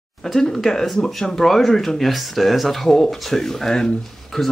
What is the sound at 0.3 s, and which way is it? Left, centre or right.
Speech, centre.